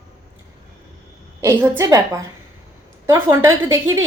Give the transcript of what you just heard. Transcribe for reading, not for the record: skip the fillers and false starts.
এই হচ্ছে ব্যাপার। তোমার ফোনটাও একটু দেখিয়ে দিই।